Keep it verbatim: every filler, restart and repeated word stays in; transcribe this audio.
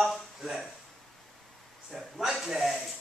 Left. Step right leg.